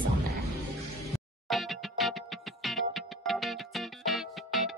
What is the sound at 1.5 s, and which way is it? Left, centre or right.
Music, centre.